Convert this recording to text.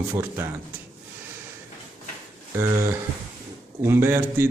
Confortanti. Umbertide.